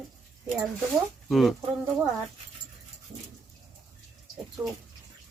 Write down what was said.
পেঁয়াজ দেবো, ফোড়ন দেবো, আর একটু।